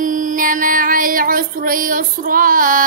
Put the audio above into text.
مع العسر يسرا.